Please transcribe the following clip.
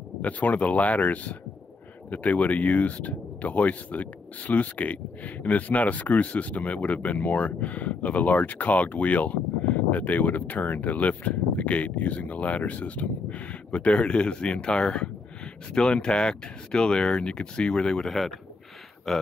That's one of the ladders that they would have used to hoist the sluice gate. And it's not a screw system, it would have been more of a large cogged wheel that they would have turned to lift the gate using the ladder system. But there it is, the entire, still intact, still there, and you can see where they would have had